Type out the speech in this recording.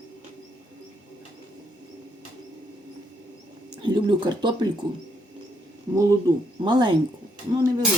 Люблю картопельку молоду, маленьку, ну невелику.